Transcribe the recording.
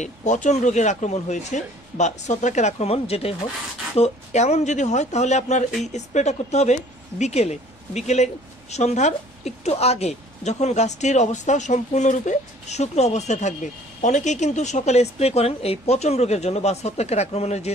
পচন রোগের আক্রমণ হয়েছে বা ছত্রাকের আক্রমণ যেটাই হোক, তো এমন যদি হয় তাহলে আপনার এই স্প্রেটা করতে হবে বিকেলে, বিকেলে সন্ধ্যার একটু আগে, যখন গাছটির অবস্থা সম্পূর্ণরূপে শুকনো অবস্থায় থাকবে। অনেকেই কিন্তু সকালে স্প্রে করেন এই পচন রোগের জন্য বা ছত্রাকের আক্রমণের যে।